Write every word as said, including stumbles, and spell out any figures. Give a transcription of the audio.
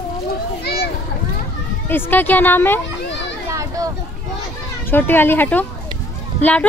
इसका क्या नाम है? लाडो। छोटी वाली हटो। लाडो।